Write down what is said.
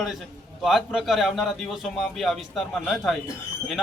છે. તો આ જ પ્રકારે આવનારા દિવસોમાં બી આ વિસ્તારમાં ન થાય એના.